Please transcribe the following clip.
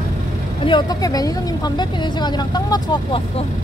아니, 어떻게 매니저님 담배 피는 시간이랑 딱 맞춰 갖고 왔어.